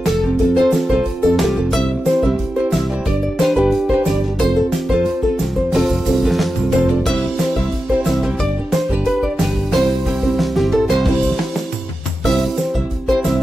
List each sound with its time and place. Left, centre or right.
0.0 s music: centre
3.3 s music: centre
10.3 s music: centre